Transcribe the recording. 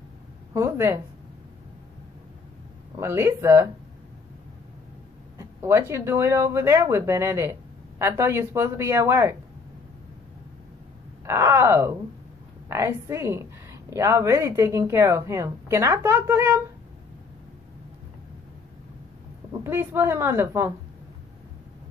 Who's this? Melissa? What you doing over there with Benedict? I thought you were supposed to be at work. Oh, I see. Y'all really taking care of him. Can I talk to him? Please put him on the phone.